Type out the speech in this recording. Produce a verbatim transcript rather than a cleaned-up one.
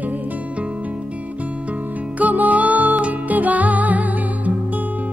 ¿Cómo te va?